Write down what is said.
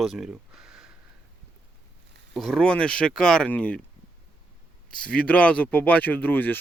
Розмірів. Грони шикарні. Відразу побачив, друзі,